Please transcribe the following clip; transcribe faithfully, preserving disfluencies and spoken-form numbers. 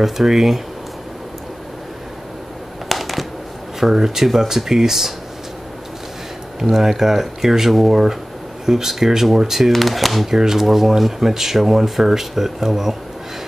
Three for two bucks a piece. And then I got Gears of War, oops, Gears of War two and Gears of War one. I meant to show one first, but oh well.